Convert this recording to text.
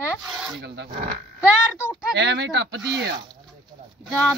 निकलदा। पैर तो उठा। एवें टपदी है। जा।